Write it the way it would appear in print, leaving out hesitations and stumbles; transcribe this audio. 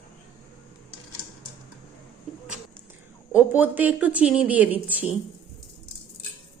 ওপর দিয়ে একটু চিনি দিয়ে দিচ্ছি।